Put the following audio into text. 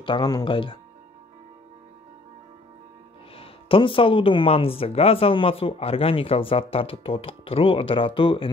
Ұйықтаған ыңғайлы. Тыныс алудың маңызы: газ алмасу, органикалық заттарды тотықтыру, ыдырату.